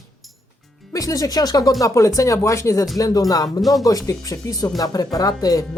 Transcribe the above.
Myślę, że książka godna polecenia właśnie ze względu na mnogość tych przepisów, na preparaty.